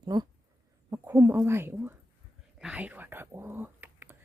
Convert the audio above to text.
เนาะ มาคลุมเอาไว้โอ้ หลายด้วยโอ้